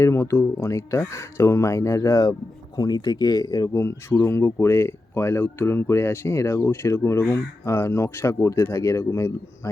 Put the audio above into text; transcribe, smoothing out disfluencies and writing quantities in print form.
মতো অনেকটা। যেমন মাইনাররা খনি থেকে এরকম সুড়ঙ্গ করে কয়লা উত্তোলন করে আসে, এরাও সেরকম এরকম নকশা করতে থাকে এরকম।